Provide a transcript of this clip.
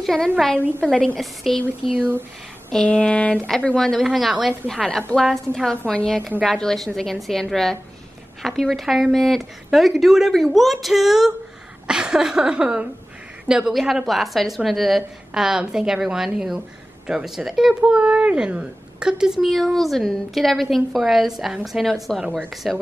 Jen and Riley for letting us stay with you and everyone that we hung out with. We had a blast in California. Congratulations again, Sandra. Happy retirement. Now you can do whatever you want to. No, but we had a blast, so I just wanted to thank everyone who drove us to the airport and cooked us meals and did everything for us, because I know it's a lot of work. So.